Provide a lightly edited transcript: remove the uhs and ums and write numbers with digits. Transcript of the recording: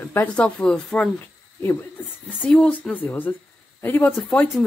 Better start for the front. Yeah, the seahorse, not seahorses. Ladybugs are fighting.